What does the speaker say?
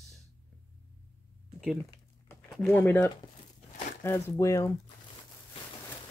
You can warm it up as well.